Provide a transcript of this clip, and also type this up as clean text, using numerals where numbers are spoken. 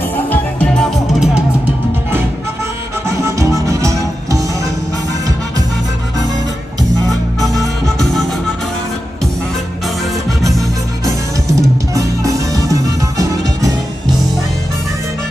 Entre la boca.